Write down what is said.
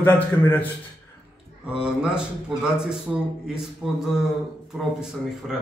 Podatke mi recite. Naši podaci su ispod propisanih vrednosti.